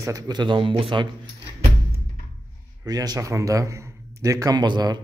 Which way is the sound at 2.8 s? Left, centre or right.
Right.